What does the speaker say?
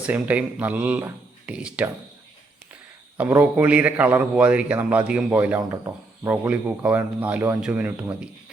Same time നല്ല ടേസ്റ്റാണ്. ആ ബ്രോക്കോളിയുടെ കളർ പോകാതിരിക്കാൻ നമ്മൾ അധികം ബോയിലാവണ്ട കേട്ടോ. ബ്രോക്കോളി കുക്കാവാൻ 4-5 മിനിറ്റ് മതി.